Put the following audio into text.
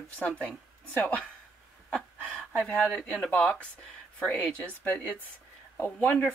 Something. So I've had it in a box for ages, but it's a wonderful.